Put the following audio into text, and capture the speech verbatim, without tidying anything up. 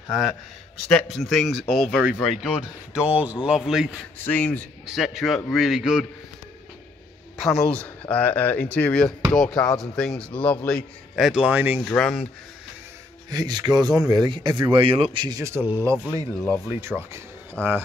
Uh, steps and things, all very, very good. Doors, lovely. Seams, et cetera, really good. Panels, uh, uh, interior, door cards and things, lovely. Headlining, grand. It just goes on really. Everywhere you look, she's just a lovely, lovely truck. Uh,